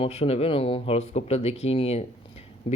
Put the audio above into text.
নেবেন এবং হরোস্কোপটা দেখিয়ে নিয়ে।